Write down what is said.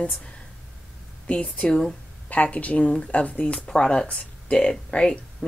These two packaging of these products did, right?